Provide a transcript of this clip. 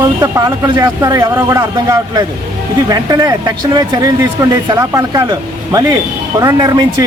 ప్రభుత్వ పాలకులు చేస్తున్నారో ఎవరో కూడా అర్థం కావట్లేదు. ఇది వెంటనే తక్షణమే చర్యలు తీసుకోండి. శిలాఫలకాలు మళ్ళీ పునర్నిర్మించి.